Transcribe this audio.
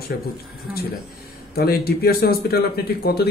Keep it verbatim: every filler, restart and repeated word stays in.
ভুগছিলেন। তাহলে এই ডিপিআরসি হসপিটাল আপনি ঠিক কতদিন?